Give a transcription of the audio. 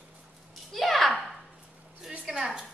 Yeah! So we're just gonna